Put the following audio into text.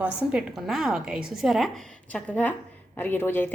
కోసం పెట్టుకున్న ఆవకాయ చూసారా చక్కగా. మరి ఈరోజైతే.